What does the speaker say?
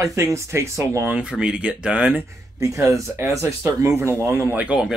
Things take so long for me to get done, because as I start moving along, I'm like, oh, I'm going